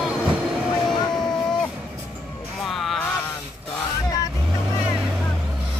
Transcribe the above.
Mantap.